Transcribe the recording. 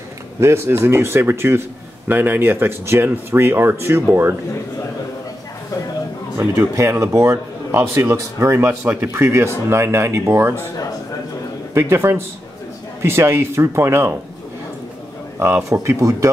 This is the new Sabertooth 990FX Gen 3 R2 board. I'm going to do a pan on the board. Obviously it looks very much like the previous 990 boards. Big difference, PCIe 3.0. For people who